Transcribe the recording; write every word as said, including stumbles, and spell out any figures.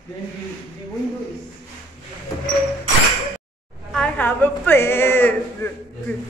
Then the, the window is. I have a place.